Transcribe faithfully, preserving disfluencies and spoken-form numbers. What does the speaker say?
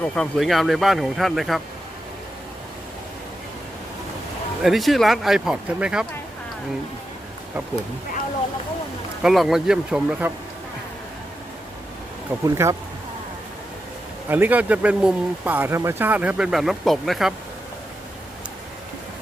กับความสวยงามในบ้านของท่านนะครับ อันนี้ชื่อร้าน iPod ใช่ไหมครับ ใช่ค่ะ อืมครับผม ไปเอารถแล้วก็วนมา ก็ลองมาเยี่ยมชมนะครับ ขอบคุณครับ อันนี้ก็จะเป็นมุมป่าธรรมชาตินะครับ เป็นแบบน้ำตกนะครับ